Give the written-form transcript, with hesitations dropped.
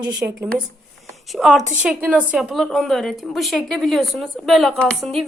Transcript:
Şeklimiz. Şimdi artı şekli nasıl yapılır onu da öğreteyim. Bu şekli biliyorsunuz. Böyle kalsın diye.